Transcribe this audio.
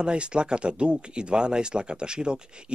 12 lakata dug i 12 lakata širok.